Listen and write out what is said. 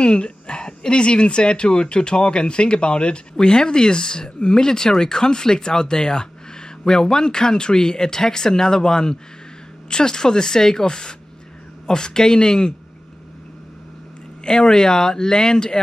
It is even sad to talk and think about it. We have these military conflicts out there where one country attacks another one just for the sake of gaining area, land.